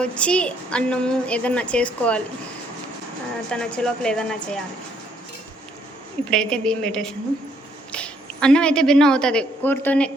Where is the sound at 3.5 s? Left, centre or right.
Centre.